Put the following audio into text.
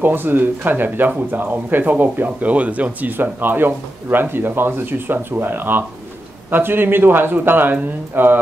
公式看起来比较复杂，我们可以透过表格或者是用计算啊，用软体的方式去算出来了啊。那几率密度函数当然。